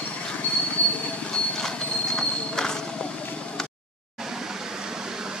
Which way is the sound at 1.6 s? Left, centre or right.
Centre.